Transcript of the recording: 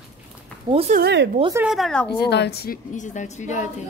못을 해달라고. 이제 날 질려야 돼.